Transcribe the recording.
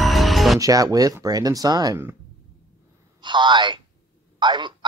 Fun chat with Brandon Syme. Hi, I'm.